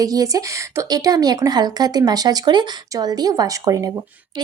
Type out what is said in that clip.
গিয়েছে। তো এটা আমি এখন হালকা হাতে ম্যাসাজ করে জল দিয়ে ওয়াশ করে নেব।